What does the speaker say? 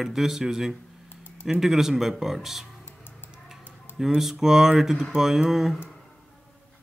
This using integration by parts. U square e to the power u.